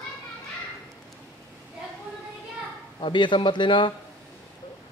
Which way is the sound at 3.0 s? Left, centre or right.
Left.